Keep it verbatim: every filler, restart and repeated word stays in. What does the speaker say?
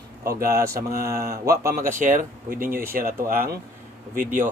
Og uh, sa mga wa pa maga-share, pwede niyo i-share ato ang video.